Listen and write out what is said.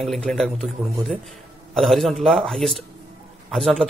Angle இன்க்ளைண்டாக தூக்கி போடும்போது அது ஹரிசான்டலாக ஹையஸ்ட் ஹரிசான்டலாக.